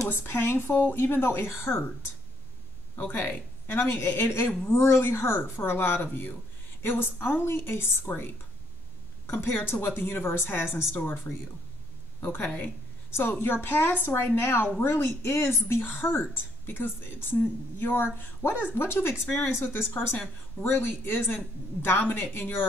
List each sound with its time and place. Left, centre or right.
0.1 s speech: left
3.0 s speech: left
3.8 s speech: left
9.3 s speech: left